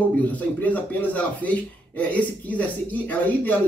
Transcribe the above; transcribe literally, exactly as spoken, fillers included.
Bills. Essa empresa apenas ela fez é, esse quiz, ela idealizou.